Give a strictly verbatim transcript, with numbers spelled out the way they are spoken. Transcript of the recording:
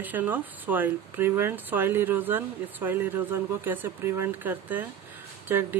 Of soil, prevent soil erosion, इस soil erosion को कैसे प्रिवेंट करते हैं, चेक।